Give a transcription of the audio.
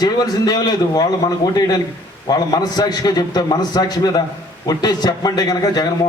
చేయవలసింది ఏం లేదు. వాళ్ళు మనకు ఓటేయడానికి వాళ్ళ మనస్సాక్షిగా చెప్తారు. మనస్సాక్షి మీద ఒట్టేసి చెప్పమంటే కనుక జగన్మోహన్.